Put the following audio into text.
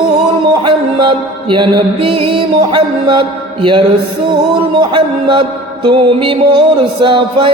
মুহাম্মদ, ইয়া নবী মুহাম্মদ, ইয়া রাসূল মুহাম্মদ, তুমি মোর সাফায়াত।